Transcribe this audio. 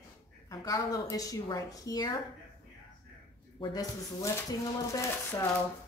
I've got a little issue right here where this is lifting a little bit, so.